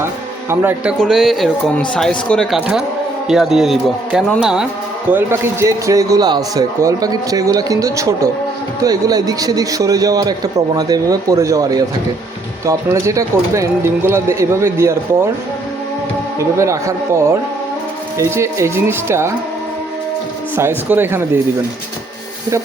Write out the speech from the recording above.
আমরা একটা করে এরকম সাইজ করে কাঠা ইয়া দিয়ে দিব, কেননা কোয়েল পাখির যে ট্রেগুলো আছে, কোয়েল পাখির ট্রেগুলো কিন্তু ছোট, তো এগুলো এদিক সেদিক সরে যাওয়ার একটা প্রবণতা, এভাবে পড়ে যাওয়ার ইয়া থাকে। তো আপনারা যেটা করবেন, ডিমগুলো এভাবে দেওয়ার পর, এভাবে রাখার পর এই যে এই জিনিসটা সাইজ করে এখানে দিয়ে দিবেন। এটা।